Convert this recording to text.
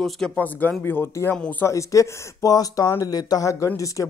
उसके पास गन भी होती है। मूसा इसके पास तान लेता है गन, जिसके।